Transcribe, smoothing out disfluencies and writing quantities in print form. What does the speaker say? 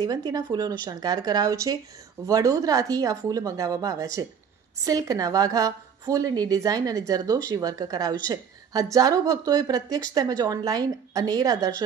સેવંતીના ફૂલોનો શણગાર કરાયો છે. વડોદરાથી આ ફૂલ મંગાવવામાં આવ્યા છે. સિલ્કના વાઘા, ફૂલની ડિઝાઇન અને જરદોશી વર્ક કરાયું છે. હજારો ભક્તોએ પ્રત્યક્ષ તેમજ ઓનલાઈન અનેરા દર્શન.